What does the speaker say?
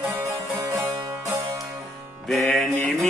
Benim.